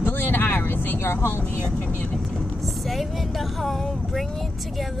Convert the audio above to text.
Glen Iris and your home and your community? Saving the home, bringing together.